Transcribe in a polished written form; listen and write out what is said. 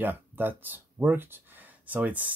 Yeah, that worked. So it's